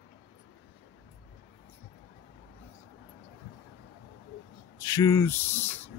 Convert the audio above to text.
Shoes.